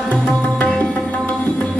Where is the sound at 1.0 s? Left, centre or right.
Left.